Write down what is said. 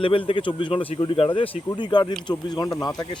Level থেকে 24 ঘন্টা security guard আছে। সিকিউরিটি গার্ড যদি 24 ঘন্টা না থাকে।